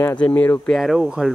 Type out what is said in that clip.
यहाँ चाहिँ मेरो प्यारो।